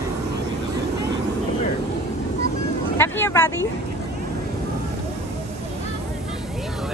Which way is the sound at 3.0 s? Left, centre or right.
Centre.